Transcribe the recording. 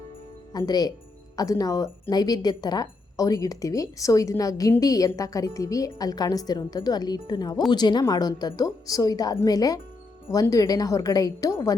ಅಂದರೆ ಅದು ನಾವು ನೈವೇದ್ಯದ ಥರ ಅವ್ರಿಗೆ ಇಡ್ತೀವಿ. ಸೊ ಇದನ್ನು ಗಿಂಡಿ ಅಂತ ಕರಿತೀವಿ. ಅಲ್ಲಿ ಕಾಣಿಸ್ತಿರುವಂಥದ್ದು ಅಲ್ಲಿ ಇಟ್ಟು ನಾವು ಪೂಜೆನ ಮಾಡುವಂಥದ್ದು. ಸೊ ಇದಾದಮೇಲೆ ಒಂದು ಎಡೆನ ಹೊರಗಡೆ ಇಟ್ಟು.